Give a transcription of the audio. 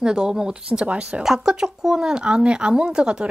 데 넣어 먹어도 진짜 맛있어요. 다크초코는 안에 아몬드가 들어있.